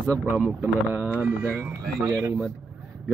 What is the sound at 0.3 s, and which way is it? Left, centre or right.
Speech, right.